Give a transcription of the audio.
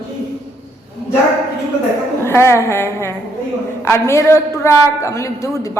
হ্যাঁ হ্যাঁ হ্যাঁ, আর মেয়েরও একটু রাগ, আমি বলি দুধ।